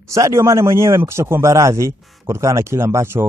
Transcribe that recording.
Sadio Mane mwenyewe amekwisha kuomba radhi kutokana na kile ambacho